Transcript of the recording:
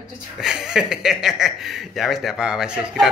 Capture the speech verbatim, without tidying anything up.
Ya wes, tidak apa-apa sih. Kita.